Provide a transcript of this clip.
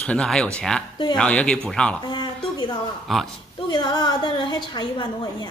存的还有钱，对呀，然后也给补上了。哎，都给他了。啊，都给他了，但是还差1万多块钱。